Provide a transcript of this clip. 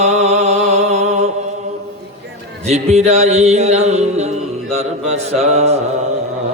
জিবরাইল আন্দর বাসা।